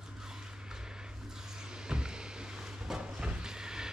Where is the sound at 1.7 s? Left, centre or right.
Centre.